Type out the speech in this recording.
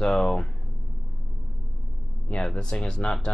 So, yeah, this thing is not done.